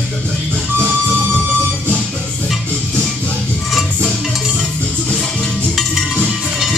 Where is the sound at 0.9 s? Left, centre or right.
Right.